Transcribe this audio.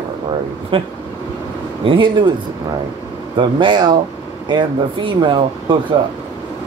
Right? In Hinduism, right, the male and the female hook up.